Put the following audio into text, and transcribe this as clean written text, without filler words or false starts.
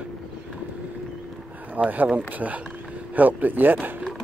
I haven't helped it yet.